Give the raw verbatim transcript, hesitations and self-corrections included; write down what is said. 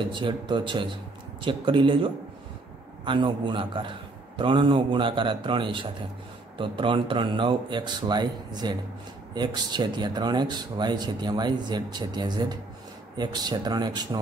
Z તો છે જ. ચેક કરી લેજો. આનો ગુણાકાર, ત્રણનો ગુણાકાર આ ત્રણેય સાથે, તો ત્રણ ત્રણ નવ x Y Z. X છે ત્યાં ત્રણ એક્સ, વાય છે ત્યાં વાય, ઝેડ છે ત્યાં ઝેડ. એક્સ છે ત્રણ એક્સનો.